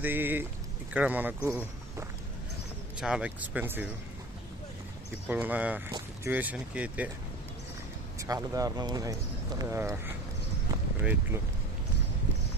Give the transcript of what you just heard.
ఇది ఇక్కడ మనకు చాలా ఎక్స్పెన్సివ్. ఇప్పుడున్న సిచ్యువేషన్కి అయితే చాలా దారుణంగా ఉన్నాయి రేట్లు.